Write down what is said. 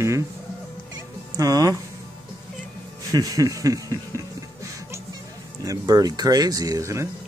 Huh? That birdie crazy, isn't it?